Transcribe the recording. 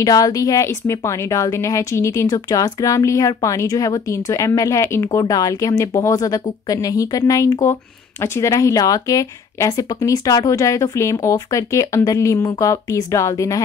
डाल दी है, इसमें पानी डाल देना है। चीनी 350 ग्राम ली है और पानी जो है वो 300 ml है। इनको डाल के हमने बहुत ज़्यादा कुक नहीं करना है, इनको अच्छी तरह हिला के ऐसे पकनी स्टार्ट हो जाए तो फ्लेम ऑफ करके अंदर लीमू का पीस डाल देना है।